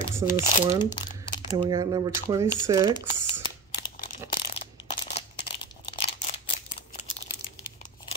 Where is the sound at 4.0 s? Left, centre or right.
Left.